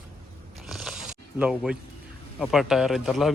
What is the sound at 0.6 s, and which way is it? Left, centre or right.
Biting, centre.